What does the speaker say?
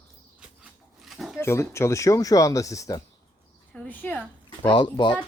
Çalışıyor mu şu anda sistem? Çalışıyor. Bağ.